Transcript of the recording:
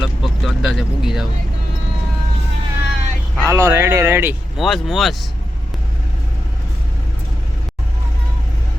લગભગ તો અંદાજે પૂગી જાવ. હાલો, રેડી રેડી, મોજ મોજ.